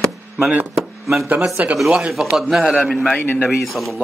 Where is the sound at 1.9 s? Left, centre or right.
Centre.